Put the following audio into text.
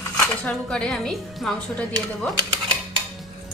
Pressure কুকারে আমি মাংসটা দিয়ে দেবো।